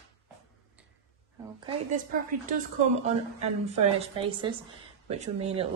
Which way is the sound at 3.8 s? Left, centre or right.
Centre.